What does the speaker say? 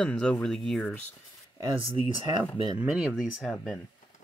Over the years, as these have been. Many of these have been.